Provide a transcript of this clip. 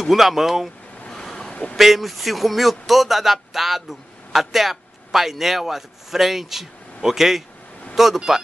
Segunda mão, o PM5000 todo adaptado, até a painel à frente, ok? Todo.